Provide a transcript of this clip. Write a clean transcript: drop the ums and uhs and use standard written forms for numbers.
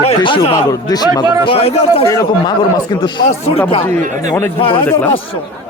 দেশীয় মাগুর, দেশি মাগুর দর্শক। এরকম মাগুর মাছ কিন্তু মোটামুটি আমি অনেকদিন পরে দেখলাম।